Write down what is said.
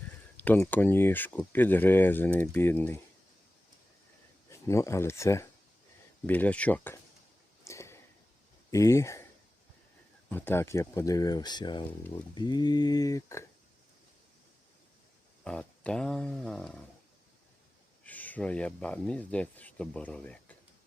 Тонконіжку, підгризений, бідний. Ну, але це білячок. І отак я подивився в бік. А там, що я бачу? Мені здається, що боровик.